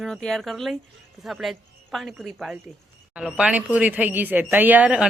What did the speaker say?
તૈયાર કરી લઈ, પછી આપણે પાણીપુરી પાલટી. હાલો, પાણીપુરી થઈ ગઈ છે તૈયાર.